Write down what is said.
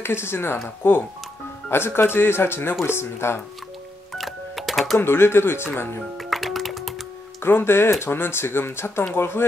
어색해지지는 않았고 아직까지 잘 지내고 있습니다. 가끔 놀릴 때도 있지만요. 그런데 저는 지금 찾던 걸 후회.